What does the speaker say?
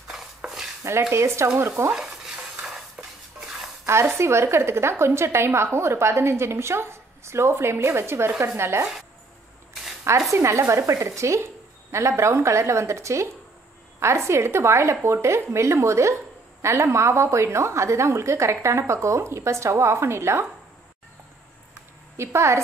நல்லா டேஸ்ட்டாகவும் இருக்கும். அரிசி வறுக்கிறதுக்கு தான் கொஞ்சம் டைம் ஆகும். ஒரு 15 நிமிஷம் ஸ்லோ ஃப்ளேம்லேயே வச்சு வறுக்கிறதுனால அரிசி நல்லா வறுப்பட்டுருச்சு. நல்லா ப்ரௌன் கலரில் வந்துருச்சு. அரிசி எடுத்து வாயில் போட்டு மெல்லும்போது நல்லா மாவாக போயிடணும். அதுதான் உங்களுக்கு கரெக்டான பக்குவம். இப்போ ஸ்டவ் ஆஃப் பண்ணிடலாம். இப்போ அரிசி